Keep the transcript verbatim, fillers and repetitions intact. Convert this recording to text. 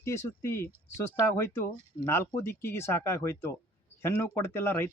ಸುತ್ತಿ ಸುಸ್ತಾಗಿ ಹೋಯ್ತು, ನಾಲ್ಕು ದಿಕ್ಕಿಗೆ ಸಾಕಾಗಿ ಹೋಯ್ತು, ಹೆಣ್ಣು ಕೊಡ್ತಿಲ್ಲ ರೈತ.